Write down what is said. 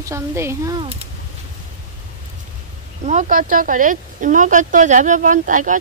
Chấm đi ha. Mua có cho cái đấy, mua có tôi giải cho con tại có.